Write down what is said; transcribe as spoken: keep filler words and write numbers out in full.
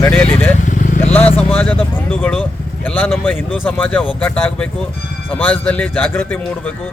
ನಡೆಯಲಿದೆ. ಎಲ್ಲ ಸಮಾಜದ ಬಂಧುಗಳು, ಎಲ್ಲ ನಮ್ಮ ಹಿಂದೂ ಸಮಾಜ ಒಗ್ಗಟ್ಟಾಗಬೇಕು, ಸಮಾಜದಲ್ಲಿ ಜಾಗೃತಿ ಮೂಡಬೇಕು.